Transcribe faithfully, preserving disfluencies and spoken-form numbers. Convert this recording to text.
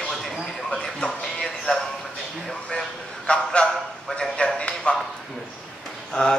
Và tìm kiếm và tiếp tục đi đi lần và tìm kiếm về Cam Ranh và dần dần đi vào. À,